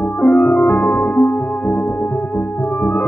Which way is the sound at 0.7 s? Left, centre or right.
Left.